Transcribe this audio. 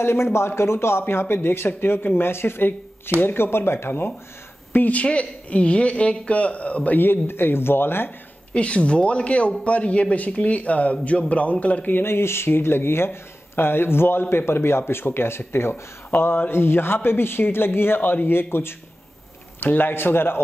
Element बात करूं तो आप यहाँ पे देख सकते हो कि मैं सिर्फ एक चेयर के ऊपर बैठा हुआ हूँ, पीछे ये एक ये वॉल है, इस वॉल के ऊपर ये बेसिकली जो ब्राउन कलर की है ना ये शीट लगी है, वॉलपेपर भी आप इसको कह सकते हो, और यहाँ पे भी शीट लगी है और ये कुछ लाइट्स वगैरह।